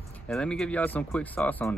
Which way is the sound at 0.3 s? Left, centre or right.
Centre.